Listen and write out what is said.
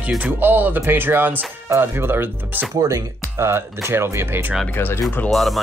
You to all of the Patreons, the people that are supporting the channel via Patreon, because I do put a lot of money.